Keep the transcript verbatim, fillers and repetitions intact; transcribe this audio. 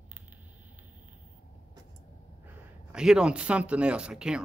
I hit on something else. I can't